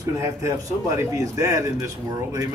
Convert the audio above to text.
Going to have to have somebody be his dad in this world. Amen.